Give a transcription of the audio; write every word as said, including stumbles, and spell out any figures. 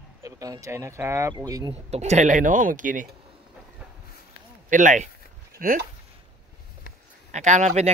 เป็นกำลังใจนะครับอุ๋งอิงตกใจอะไรเนาะเมื่อกี้นี่ เป็นไร หื อาการมันเป็นยัง